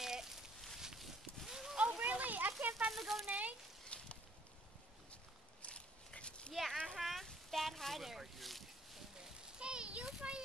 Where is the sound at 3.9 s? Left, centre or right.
Left.